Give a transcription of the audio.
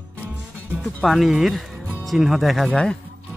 একটু পানির চিহ্ন দেখা যায়।